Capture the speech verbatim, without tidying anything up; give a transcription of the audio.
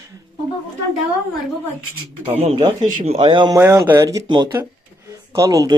Baba buradan devam var baba. Küçük bir Tamam Cafer, şimdi ayağın mayağın kayar, gitme ote. Kal olduğun.